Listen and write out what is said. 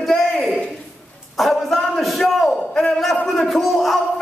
Day. I was on the show and I left with a cool outfit.